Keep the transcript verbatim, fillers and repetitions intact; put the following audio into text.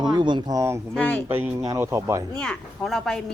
ผมอยู่เมืองทอง ผมไป ใช่ ไปงานโอท็อปบ่อย เนี่ยของเราไป